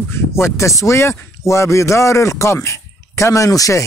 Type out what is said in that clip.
والتسوية وبدار القمح كما نشاهد.